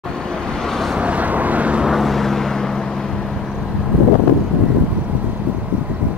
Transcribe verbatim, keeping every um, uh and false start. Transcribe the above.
(no speech)